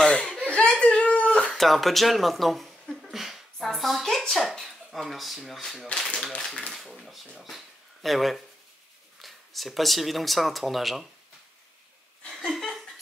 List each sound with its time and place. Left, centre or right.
0.0 s chuckle: centre
0.5 s whimper: centre
1.5 s speech: centre
3.1 s a sound: centre
5.6 s speech: centre
6.7 s speech: centre
12.3 s laughter: centre